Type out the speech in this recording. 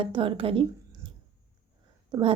তরকারি। তো ভাত।